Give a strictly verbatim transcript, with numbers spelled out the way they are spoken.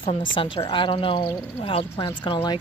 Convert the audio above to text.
From the center. I don't know how the plant's gonna like.